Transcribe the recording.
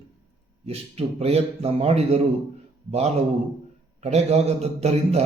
ಎಷ್ಟು ಪ್ರಯತ್ನ ಮಾಡಿದರೂ ಬಾಲವು ಕಡೆಗಾಗದ್ದರಿಂದ.